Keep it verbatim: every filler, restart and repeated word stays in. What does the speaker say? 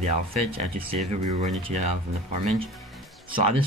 The outfit, and to save it, we were going to get out of an apartment. So I just